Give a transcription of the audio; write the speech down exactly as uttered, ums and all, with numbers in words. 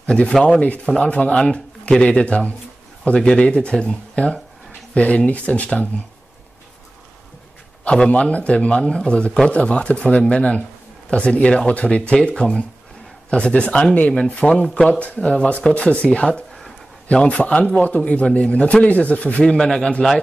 Wenn die Frauen nicht von Anfang an geredet haben oder geredet hätten, ja, wäre ihnen nichts entstanden. Aber Mann, der Mann oder Gott erwartet von den Männern, dass sie in ihre Autorität kommen, dass sie das annehmen von Gott, was Gott für sie hat, ja, und Verantwortung übernehmen. Natürlich ist es für viele Männer ganz leicht,